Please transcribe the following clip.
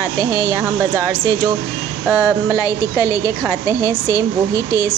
आते हैं या हम बाज़ार से जो मलाई टिक्का लेके खाते हैं, सेम वही टेस्ट।